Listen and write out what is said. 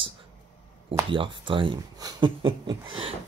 Will be after him.